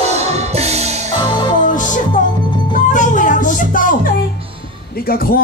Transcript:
无适当，佗位来无适当？你共看。